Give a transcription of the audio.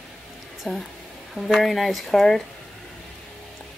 It's a very nice card.